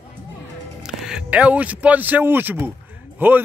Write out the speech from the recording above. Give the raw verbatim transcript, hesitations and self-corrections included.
É o último, pode ser o último. Rodrigo.